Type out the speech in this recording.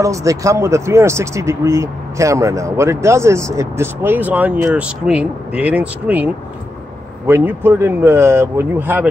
They come with a 360-degree camera now. What it does is it displays on your screen, the 8-inch screen, when you put it in, when you have it.